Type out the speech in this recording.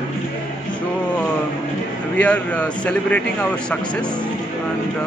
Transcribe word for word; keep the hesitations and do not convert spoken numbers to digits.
So um, we are uh, celebrating our success and. Uh,